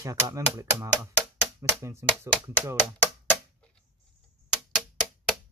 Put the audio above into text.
I can't remember what it come out of. Must have been some sort of controller.